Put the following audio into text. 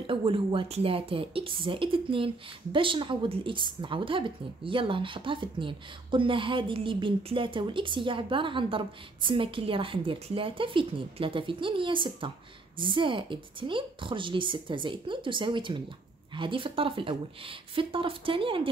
الأول هو 3 x زائد 2، باش نعوض ال x نعوضها ب 2، يلا نحطها في 2. قلنا هذه اللي بين 3 وال x هي عبارة عن ضرب، تسمى كلي راح ندير 3 في 2، 3 في 2 هي 6 زائد 2 تخرج لي 6 زائد 2 تساوي 8. هذه في الطرف الأول. في الطرف الثاني عندي.